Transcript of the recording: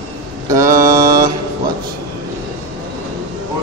What?